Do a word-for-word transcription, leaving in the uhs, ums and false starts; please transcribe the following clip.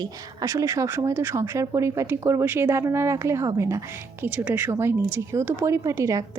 আসলে সবসময় তো সংসার পরিপাটি করবো সেই ধারণা রাখলে হবে না, কিছুটা সময় নিজেকেও তো পরিপাটি রাখতে।